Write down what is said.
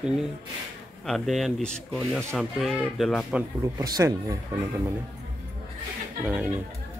Ini ada yang diskonnya sampai 80% ya teman-teman ya. Nah ini.